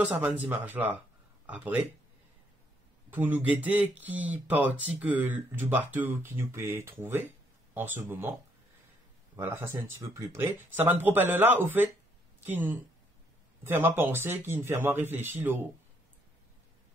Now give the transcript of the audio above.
Sa bann zimaz la apre, pou nou gete ki parti du bato ki nou pe trouve an se moman. Vwala, sa se enn tipe pli pre. Sa bann propeller la, ofet, ki fer mwa panse, ki fer mwa reflesi lor